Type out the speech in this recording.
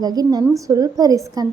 ಹಾಗಾಗಿ ನನಗೆ ಸ್ವಲ್ಪ ರಿಸ್ಕ್ ಅಂತ.